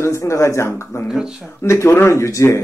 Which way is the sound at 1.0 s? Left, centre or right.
Centre.